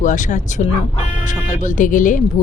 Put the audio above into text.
কুয়াশাচ্ছন্ন সকাল বলতে গেলে ভুল।